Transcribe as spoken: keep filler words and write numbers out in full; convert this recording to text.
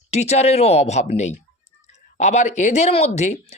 টিচারেরও অভাব নেই। আবার এদের মধ্যে।